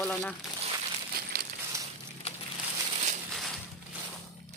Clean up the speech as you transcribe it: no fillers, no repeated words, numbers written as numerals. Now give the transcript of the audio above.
แล้วนะ